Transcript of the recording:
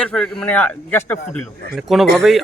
মানে গ্যাসটা ফুটিল। মানে কোনোভাবেই।